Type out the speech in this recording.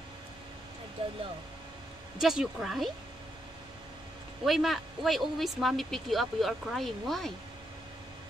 I don't know. Just you cry? Why always mommy pick you up, you are crying? Why?